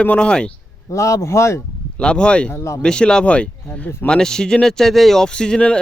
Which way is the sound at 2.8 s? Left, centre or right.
Centre.